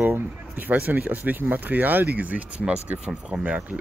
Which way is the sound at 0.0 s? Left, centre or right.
Right.